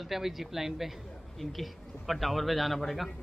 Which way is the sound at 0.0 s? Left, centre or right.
Centre.